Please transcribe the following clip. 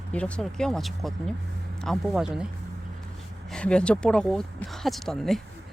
이력서를 끼워 맞췄거든요. 안 뽑아주네. 면접 보라고 하지도 않네.